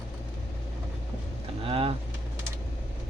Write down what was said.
Tanga.